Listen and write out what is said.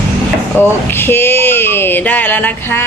โอเค ได้แล้วนะคะ